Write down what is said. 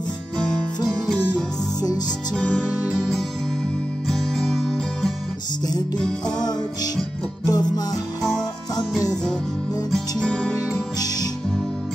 Familiar face to me, a standing arch above my heart I never meant to reach.